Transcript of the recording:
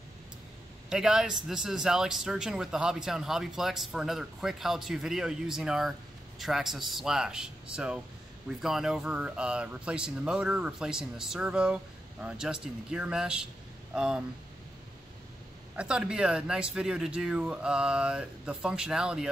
Hey guys, this is Alex Sturgeon with the Hobbytown Hobbyplex for another quick how-to video using our Traxxas Slash. So we've gone over replacing the motor, replacing the servo, adjusting the gear mesh. I thought it'd be a nice video to do the functionality